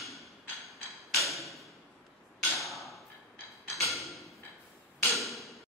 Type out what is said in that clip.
(no speech)